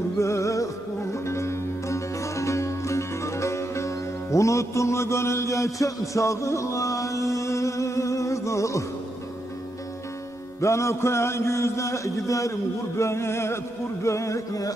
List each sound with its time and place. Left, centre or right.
0.2 s music: left
1.1 s sitar: left
10.6 s a man's voice: left